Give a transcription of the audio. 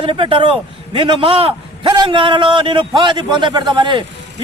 వదిలిపెట్టరు. నిన్ను మా తెలంగాణలో నేను పాది పొంద పెడతామని.